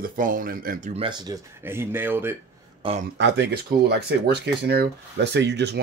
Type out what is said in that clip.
The phone and through messages, and he nailed it. I think it's cool. Like I said, worst case scenario, let's say you just want